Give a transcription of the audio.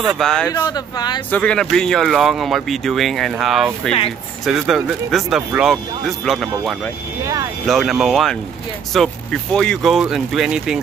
The vibes. You know the vibes. So we're gonna bring you along on what we're doing and how crazy. Facts. So this is the vlog. This is vlog number 1, right? Yeah. Vlog number 1. Yeah. So before you go and do anything,